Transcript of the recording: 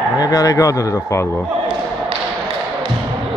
No niewiarygodne, że to wpadło.